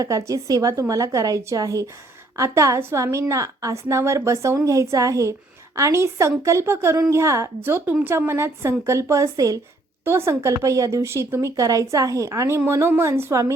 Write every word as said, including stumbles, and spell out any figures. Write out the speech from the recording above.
प्रकारची सेवा तुम्हाला करायची आहे. आता स्वामींना आसनावर बसवून घ्यायचं आहे आणि संकल्प करून घ्या. जो तुमच्या मनात संकल्प असेल तो संकल्प या दिवशी तुम्ही करायचा आहे आणि मनोमन स्वामी.